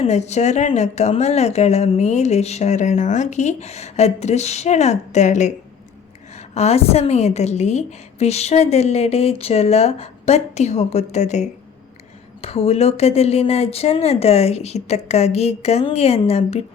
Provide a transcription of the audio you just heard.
ಚರಣ ಕಮಲಗಳ ಮೇಲೆ ಶರಣಾಗಿ ಅದೃಶ್ಯಳಾಗ್ತಾಳೆ. ಆ ಸಮಯದಲ್ಲಿ ವಿಶ್ವದೆಲ್ಲೆಡೆ ಜಲ ಬತ್ತಿ ಹೋಗುತ್ತದೆ. ಭೂಲೋಕದಲ್ಲಿನ ಜನದ ಹಿತಕ್ಕಾಗಿ ಗಂಗೆಯನ್ನು ಬಿಟ್ಟು.